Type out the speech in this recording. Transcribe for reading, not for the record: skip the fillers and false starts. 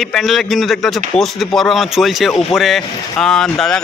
এই প্যান্ডেলে কিন্তু দেখতে পাচ্ছ প্রস্তুতি পর্ব এখন চলছে। উপরে দাদা।